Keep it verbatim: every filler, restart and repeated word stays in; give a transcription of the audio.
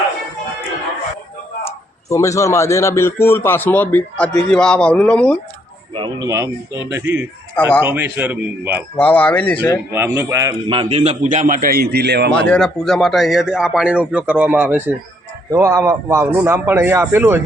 સોમેશ્વર મહાદેવના બિલકુલ પાસમાં બી- આ ત્રીજી વાવ, વાવનું નામ હું? વાવનું વાવ તો નથી. આ આ વાવ. સોમેશ્વર વાવ. વાવ આવેલી છે. વાવનો આ મહાદેવના પૂજા માટે અહીંથી લેવામાં આવે. મહાદેવના પૂજા માટે અહીંયાથી આ પાણીનો ઉપયોગ કરવામાં આવે છે. તો આ વા- વાવનું નામ પણ અહીંયા આપેલું છે.